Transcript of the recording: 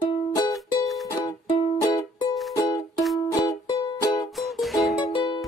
(no speech)